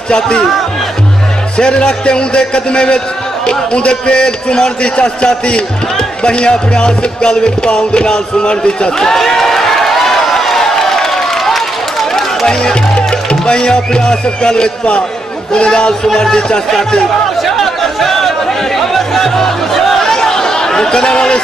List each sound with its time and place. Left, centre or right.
1.6 s a man's voice: left
8.9 s a sound: centre
12.6 s a man's voice: left
18.9 s music: centre
20.2 s chatter: centre